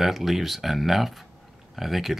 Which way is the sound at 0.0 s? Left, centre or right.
Centre.